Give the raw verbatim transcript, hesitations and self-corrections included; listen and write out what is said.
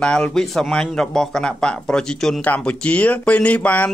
ដាលវិសាមញ្ញរបស់គណបក្សប្រជាជនកម្ពុជាពេលនេះបាន។